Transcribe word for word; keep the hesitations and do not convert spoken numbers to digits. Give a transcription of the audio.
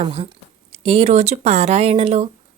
ఈరోజు పారాయణలో.